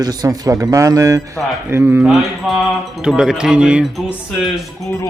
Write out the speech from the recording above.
Że są flagmany. Tak, Daiwa, tu Tubertini. Mamy Aventusy z Guru.